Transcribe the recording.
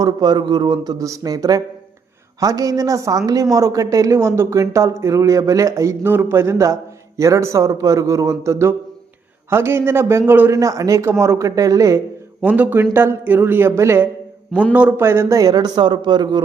ರೂಪಾಯಿವರೆಗೂ ಇರುವಂಥದ್ದು ಸ್ನೇಹಿತರೆ. ಹಾಗೆ ಇಂದಿನ ಸಾಂಗ್ಲಿ ಮಾರುಕಟ್ಟೆಯಲ್ಲಿ ಒಂದು ಕ್ವಿಂಟಾಲ್ ಈರುಳ್ಳಿಯ ಬೆಲೆ 500 ರೂಪಾಯಿದಿಂದ 2000 ರೂಪಾಯಿವರೆಗೂ ಇರುವಂಥದ್ದು. ಹಾಗೆ ಇಂದಿನ ಬೆಂಗಳೂರಿನ ಅನೇಕ ಮಾರುಕಟ್ಟೆಯಲ್ಲಿ ಒಂದು ಕ್ವಿಂಟಲ್ ಈರುಳ್ಳಿಯ ಬೆಲೆ 300 ರೂಪಾಯಿದಿಂದ 2000 ರೂಪಾಯಿವರೆಗೂ.